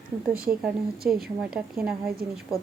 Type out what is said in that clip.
তো সেই কারণে হচ্ছে এই সময়টা কেনা হয় জিনিসপত্র।